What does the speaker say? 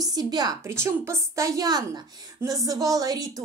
Себя, причем постоянно называла Риту.